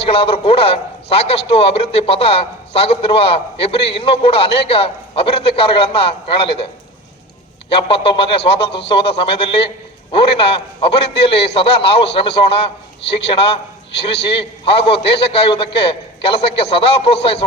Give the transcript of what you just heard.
ಗಳಾದರೂ ಕೂಡ ಸಾಕಷ್ಟು ಅಭಿವೃದ್ಧಿ ಪಥ ಸಾಗುತ್ತಿರುವ ಹೆಬ್ರಿ ಇನ್ನೂ ಕೂಡ ಅನೇಕ ಅಭಿವೃದ್ಧಿ ಕಾರ್ಯಗಳನ್ನ ಕಾಣಲಿದೆ. 79ನೇ ಸ್ವಾತಂತ್ರ್ಯೋತ್ಸವದ ಸಮಯದಲ್ಲಿ ಊರಿನ ಅಭಿವೃದ್ಧಿಯಲ್ಲಿ ಸದಾ ನಾವು ಶ್ರಮಿಸೋಣ. ಶಿಕ್ಷಣ, ಕೃಷಿ ಹಾಗೂ ದೇಶ ಕಾಯುವುದಕ್ಕೆ ಕೆಲಸಕ್ಕೆ ಸದಾ ಪ್ರೋತ್ಸಾಹಿಸೋಣ.